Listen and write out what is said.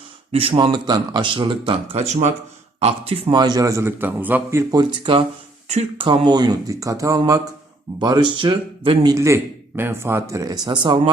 Düşmanlıktan, aşırılıktan kaçmak, aktif maceracılıktan uzak bir politika, Türk kamuoyunu dikkate almak, barışçı ve milli menfaatleri esas almak.